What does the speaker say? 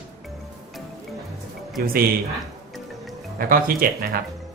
QC แล้วก็คีย์7นะครับ